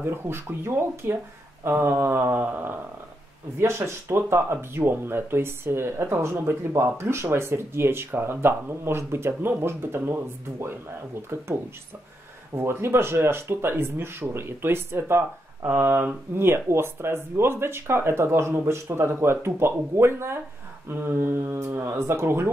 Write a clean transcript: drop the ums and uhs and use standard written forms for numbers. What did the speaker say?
Верхушку елки вешать что-то объемное. То есть это должно быть либо плюшевое сердечко, да, ну может быть одно, может быть оно сдвоенное, вот как получится. Вот, либо же что-то из мишуры. То есть это не острая звездочка, это должно быть что-то такое тупоугольное, закругленное.